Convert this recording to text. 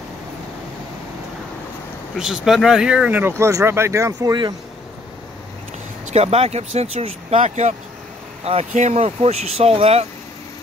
Push this button right here and it'll close right back down for you. It's got backup sensors, backup camera, of course you saw that.